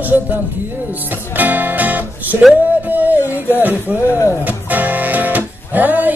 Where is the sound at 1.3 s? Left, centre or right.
Right.